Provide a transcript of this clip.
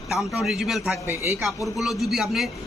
দামটাও রিজনেবল থাকবে। এই কাপড়গুলো যদি আপনি